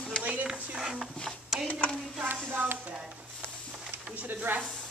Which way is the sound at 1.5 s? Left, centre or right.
Centre.